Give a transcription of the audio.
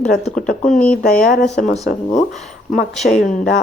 బ్రతుకుటకు నీ దయారసమొసగు మక్షయుండా.